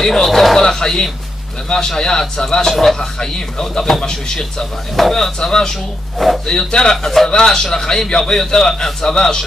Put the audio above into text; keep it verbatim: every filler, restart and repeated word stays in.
ראינו אותו כל החיים, ומה שהיה הצבא שלו החיים, לא מדבר מה שהוא השאיר צבא, אני מדבר על הצבא שהוא, זה יותר, הצבא של החיים היא הרבה יותר הצבא של